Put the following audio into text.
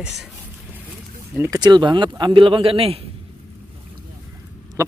Ini kecil banget, ambil apa enggak nih?